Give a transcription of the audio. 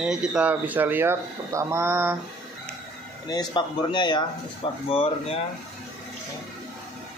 Ini kita bisa lihat pertama ini spakbornya ya, spakbornya.